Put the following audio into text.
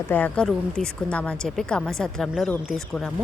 అయిపోయాక రూమ్ తీసుకుందామని చెప్పి కమ్మసత్రంలో రూమ్ తీసుకున్నాము.